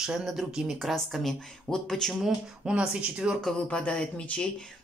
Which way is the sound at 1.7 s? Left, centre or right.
Centre.